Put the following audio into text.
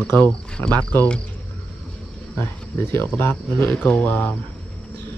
Câu, bát câu. Đây, giới thiệu các bác cái lưỡi câu.